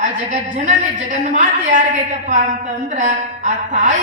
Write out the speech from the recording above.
ಆ ಜಗಜ್ಜನನಿ ಜಗನ್ಮಾತೆ ಯಾರಿಗೈತಪ್ಪ ಅಂತಂದ್ರ ಆ ತಾಯಿ.